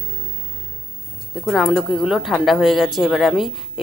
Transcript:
দেখুন আমলকিগুলো ঠান্ডা হয়ে গেছে। এবারে আমি